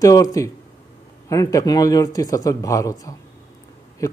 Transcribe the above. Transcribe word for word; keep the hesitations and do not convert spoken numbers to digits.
वरती आणि टेक्नॉलॉजीवरती सतत भार होता.